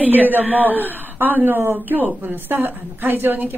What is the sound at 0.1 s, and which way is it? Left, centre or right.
A man's voice, right.